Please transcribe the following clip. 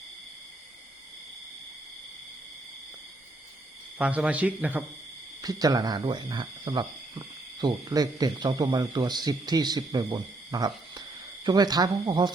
ฝากสมาชิกนะครับ พิจารณาด้วยนะฮะสำหรับ สูตรเลขเด่น2ตัวมา1ตัว10ที่10หน่วยบนนะครับ ช่วงท้ายผมก็ขอ